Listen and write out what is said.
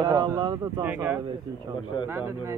Yaralılara da can sağlığı versin inşallah. Allah şəhidlərimizi.